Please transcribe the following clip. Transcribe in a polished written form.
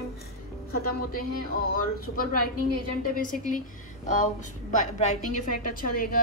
ख़त्म होते हैं और super brightening agent है basically, brightening effect अच्छा देगा।